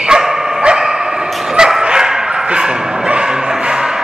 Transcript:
This one now empty.